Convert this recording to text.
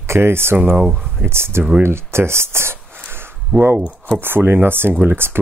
Okay, so now it's the real test. Wow, hopefully nothing will explode.